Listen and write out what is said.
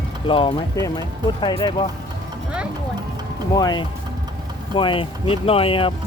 หล่อไหมเท่ไหมพูดไทยได้บ่ มวย มวย มวยนิดหน่อยครับ